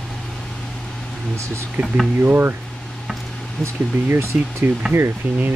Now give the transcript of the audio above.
This could be your seat tube here if you need.